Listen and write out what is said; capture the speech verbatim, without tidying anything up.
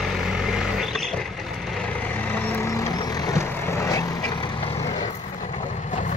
(no speech)